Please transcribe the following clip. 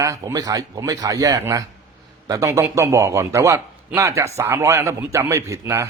ผมไม่ขายแยกนะ แต่ต้องบอกก่อน แต่ว่าน่าจะ300อันถ้าผมจำไม่ผิดนะ